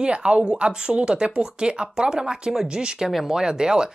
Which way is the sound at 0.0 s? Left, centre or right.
Right.